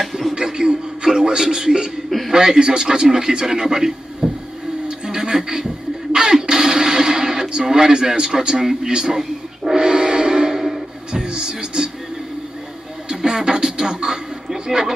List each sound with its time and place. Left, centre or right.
0.0 s music: centre
0.3 s music: centre
2.0 s a sound: centre
2.3 s a man's voice: centre
4.8 s television: centre
6.1 s a sound: centre
9.7 s music: centre
11.1 s music: right
13.1 s music: centre
14.7 s a sound: centre